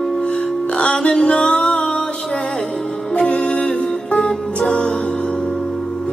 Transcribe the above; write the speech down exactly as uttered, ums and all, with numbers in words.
나는 너의 그림자.